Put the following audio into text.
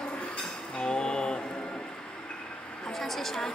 哦。好像是虾。